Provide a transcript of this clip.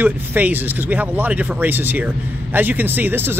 Do it in phases because we have a lot of different races here. As you can see, this is